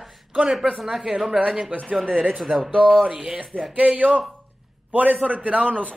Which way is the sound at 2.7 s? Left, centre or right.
Left.